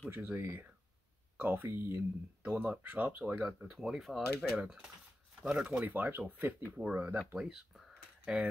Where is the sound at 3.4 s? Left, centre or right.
Centre.